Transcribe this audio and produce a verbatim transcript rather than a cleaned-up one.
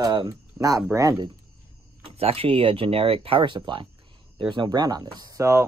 Um, not branded. It's actually a generic power supply. There's no brand on this. So.